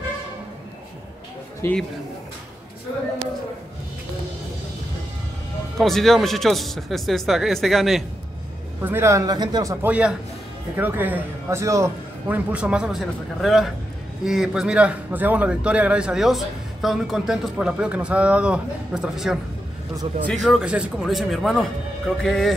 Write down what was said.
Sí. ¿Cómo sintieron, muchachos, este gane? Pues mira, la gente nos apoya y creo que ha sido un impulso más hacia nuestra carrera. Y pues mira, nos llevamos la victoria, gracias a Dios. Estamos muy contentos por el apoyo que nos ha dado nuestra afición. Sí, claro que sí, así como lo dice mi hermano. Creo que